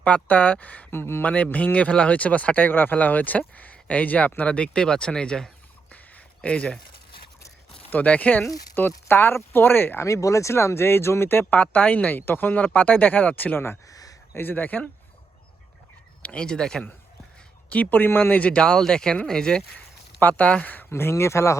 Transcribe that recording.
পাতা মানে ভেঙে ফেলা হয়েছে বা ছাঁটাই করা ফেলা হয়েছে। এই যে আপনারা দেখতেই পাচ্ছেন, এই যে তো দেখেন, তো তারপরে আমি বলেছিলাম যে এই জমিতে পাতাই নাই, তখন আর পাতাই দেখা যাচ্ছিল না। এই যে দেখেন, এই যে দেখেন কি পরিমাণ এই যে ডাল দেখেন, এই যে পাতা ভেঙে ফেলা।